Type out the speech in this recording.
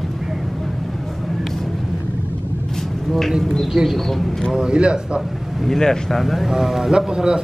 نور نه پوره کېږي، خو هیله شته. هیله شته ده. لپه سره.